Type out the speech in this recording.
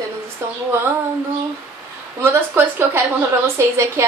Cenas estão voando. Uma das coisas que eu quero contar pra vocês é que